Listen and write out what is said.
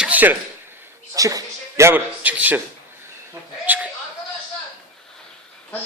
Çık dışarı. Çık. Gel buraya. Çık dışarı. Çık.